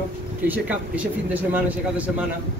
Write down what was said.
Que eixe fin de setmana, eixe cap de setmana.